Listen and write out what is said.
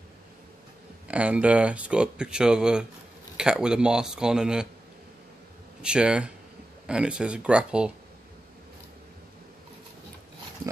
And it's got a picture of a cat with a mask on and a chair, and it says Grapple.